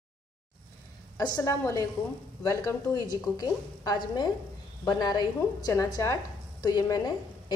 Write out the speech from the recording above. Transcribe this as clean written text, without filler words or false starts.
अस्सलाम वालेकुम, welcome to easy cooking. आज मैं बना रही हूँ चना चाट। तो ये मैंने